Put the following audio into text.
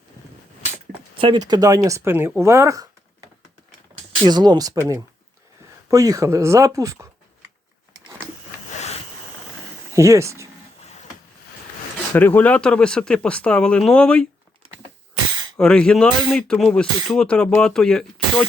Це відкидання спини уверх і злом спини. Поїхали. Запуск. Єсть. Регулятор висоти поставили новий, оригінальний, тому висоту отрабатує.